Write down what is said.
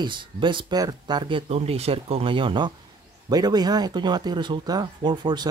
Best pair target only share ko ngayon, no? By the way ha, ito yung ating resulta, 447.